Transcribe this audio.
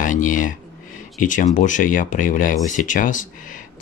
И чем больше я проявляю его сейчас,